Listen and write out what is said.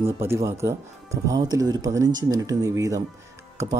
പതിവാക്കുക. പ്രഭാതത്തിൽ ഇതൊരു 15 മിനിറ്റ് വീതം.